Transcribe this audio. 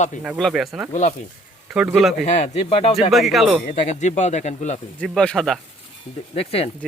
না গোলাপি আছে না? গোলাপি। ঠোঁট গোলাপি। হ্যাঁ, জিহ্বাটাও জিহ্বা কি কালো? এই দেখেন, জিহ্বাও দেখেন গোলাপি, জিহ্বা সাদা। দেখছেন?